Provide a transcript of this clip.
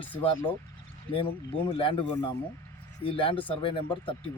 శివార్లో మేము భూమి ల్యాండ్ కొన్నాము. ఈ land survey number 31.